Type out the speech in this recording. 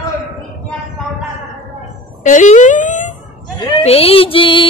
Eh! Paige!